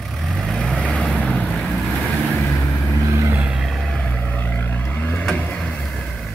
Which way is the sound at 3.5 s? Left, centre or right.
Centre.